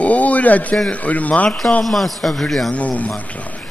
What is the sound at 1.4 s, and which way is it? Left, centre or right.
A man's voice, centre.